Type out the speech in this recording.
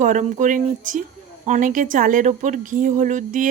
গরম করে নিচ্ছি। অনেকে চালের ওপর ঘি হলুদ দিয়ে।